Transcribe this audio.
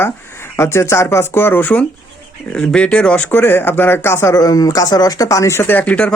হচ্ছে 4-5 কোয়া রসুন বেটে রস করে আপনারা কাঁচা রসটা পানির সাথে 1 লিটার।